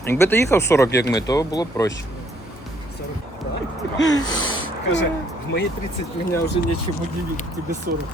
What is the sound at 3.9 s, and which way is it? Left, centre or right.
Speech, left.